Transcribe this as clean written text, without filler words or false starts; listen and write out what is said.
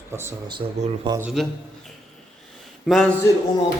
Qaz sahəsi qoyulub hazırdır. Mənzil 16.